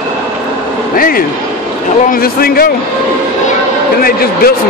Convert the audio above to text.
Man, how long does this thing go? Can they just build some